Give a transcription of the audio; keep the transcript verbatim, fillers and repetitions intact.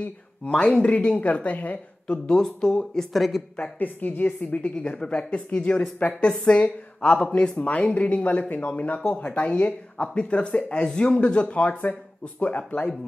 Mind reading करते हैं। तो दोस्तों इस तरह की प्रैक्टिस कीजिए, सीबीटी की घर पे प्रैक्टिस कीजिए और इस प्रैक्टिस से आप अपने इस माइंड रीडिंग वाले फिनोमिना को हटाइए, अपनी तरफ से एज्यूम्ड जो थॉट्स हैं उसको अप्लाई।